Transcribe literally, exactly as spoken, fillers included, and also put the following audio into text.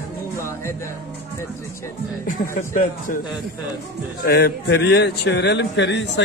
Muğla, Ede, Petri, Çetri. Pet, Pet, Ee, Peri'ye çevirelim. Peri.